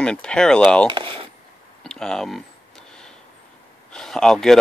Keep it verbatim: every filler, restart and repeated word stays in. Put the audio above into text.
In parallel, um, I'll get